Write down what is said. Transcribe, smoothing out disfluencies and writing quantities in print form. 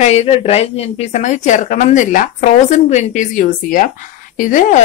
കയ്യിൽ dry green peas ആണെങ്കിൽ ചേർക്കണം എന്നില്ല, frozen green peas use ചെയ്യാം. ഇത്.